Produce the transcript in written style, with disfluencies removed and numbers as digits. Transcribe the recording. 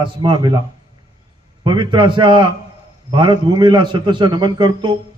आसमा मिला. पवित्र अशा भारतभूमीला शतश नमन करतो.